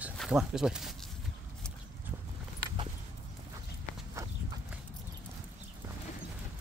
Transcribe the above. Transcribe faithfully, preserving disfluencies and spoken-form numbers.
Come on, this way.